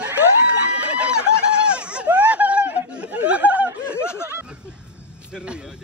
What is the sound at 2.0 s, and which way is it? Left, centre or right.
Snicker, right.